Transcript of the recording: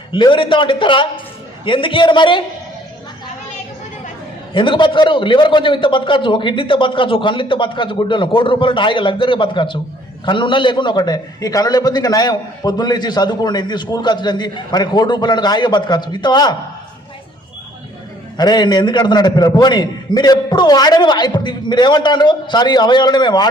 Liver ఇద్దామంటే ఇస్తారా? ఎందుకు ఇయ్యరు మరి? ఎందుకు బతకరు? లివర్ కొంచెం ఇస్తే బతకచ్చు, ఒక కిడ్నీ ఇస్తే బతకచ్చు, కళ్ళు ఇస్తే బతకచ్చు. గుడ్డలు కోటి రూపాయలు అంటే హాయిగా లగ్జరీగా బతకచ్చు. కళ్ళున్నా లేకుండా ఒకటే. ఈ కళ్ళు లేకపోతే ఇంకా నయం. పొద్దున్న లేచి చదువుకునేది, స్కూల్ ఖర్చు ఏంది, మరి కోటి రూపాయలు అంటే హాయిగా బతకచ్చు. ఇస్తావా? అరే నేను ఎందుకు అడుగుతున్నట్టు పిల్లలు పోనీ మీరు ఎప్పుడు వాడని ఇప్పుడు మీరు ఏమంటారు సార్, ఈ అవయవాలను మేము.